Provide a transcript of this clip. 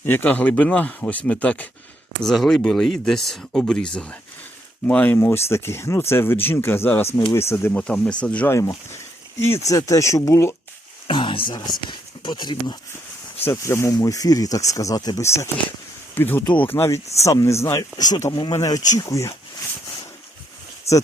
Яка глибина? Ось ми так заглибили і десь обрізали. Маємо ось такі. Ну, це вірджинка, зараз ми висадимо, там ми саджаємо. І це те, що було. Ай, зараз потрібно все в прямому ефірі, так сказати, без всяких підготовок. Навіть сам не знаю, що там у мене очікує. Це